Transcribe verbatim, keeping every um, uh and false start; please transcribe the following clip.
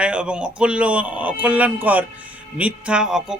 এবং অকল্য অকল্যাণকর মিথ্যা অক।